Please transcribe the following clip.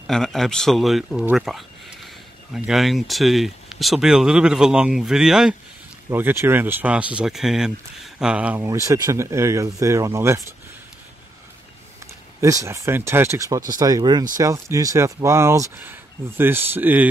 An absolute ripper. This will be a little bit of a long video, but I'll get you around as fast as I can. Reception area there on the left. This is a fantastic spot to stay. We're in South New South Wales. This